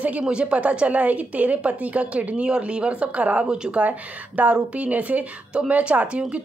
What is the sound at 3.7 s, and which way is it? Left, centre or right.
A woman's voice, right.